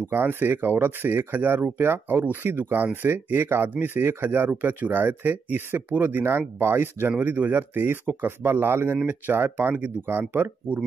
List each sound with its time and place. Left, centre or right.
0.0 s speech: right